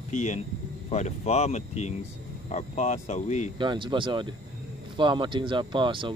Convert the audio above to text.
Pain, for the former things are passed away. Go on, super the former things are passed away.